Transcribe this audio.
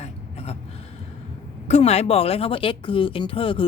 นะครับ เครื่องหมายบอกแล้วครับว่า x คือ enter คือ